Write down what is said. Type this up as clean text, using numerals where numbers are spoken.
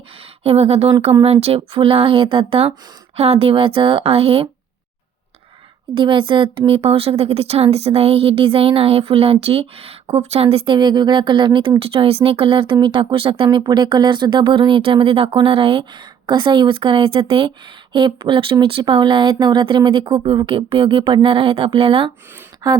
हे बघा, दोन कमळांचे फुलं आहेत. आता ह्या दिव्याचं आहे. दिव्याचं तुम्ही पाहू शकता किती छान दिसत आहे. ही डिझाईन आहे फुलांची, खूप छान दिसते. वेगवेगळ्या कलरनी तुमच्या चॉईसने कलर तुम्ही टाकू शकता. मी पुढे कलरसुद्धा भरून याच्यामध्ये दाखवणार आहे कसा यूज करायचं ते. हे लक्ष्मीची पावलं आहेत, नवरात्रीमध्ये खूप उपयोगी पडणार आहेत आपल्याला. हा.